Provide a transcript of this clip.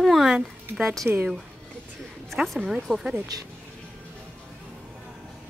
One, the two. It's got some really cool footage.